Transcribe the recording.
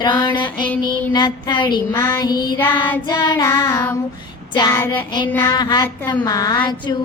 ત્રણ એની નથડીમાં હીરા જડાવું, ચાર એના હાથમાં.